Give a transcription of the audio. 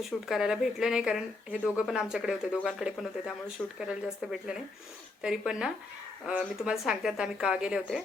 Shoot करायला भेटलं नाही, कारण हे दोघं पण आमच्याकडे होते, दोघांकडे पण होते, त्यामुळे शूट करायला जास्त भेटलं नाही. तरी पण ना मी तुम्हाला सांगते आता आम्ही का गेले होते.